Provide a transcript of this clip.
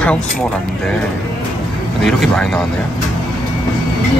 칼국수 먹으러 왔는데 근데 이렇게 많이 나왔네요.